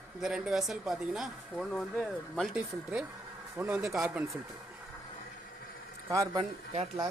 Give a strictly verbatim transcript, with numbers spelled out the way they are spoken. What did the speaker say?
இந்த ரெண்டு வெசல் பார்த்தீங்கன்னா ஒன்று வந்து மல்டி ஃபில்ட்ரு, ஒன்று வந்து carbon filter. Carbon catalogue.